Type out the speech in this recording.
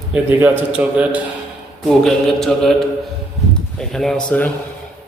এদিকে আছে socket, two গ্যাংয়ের চকেট এখানে আছে।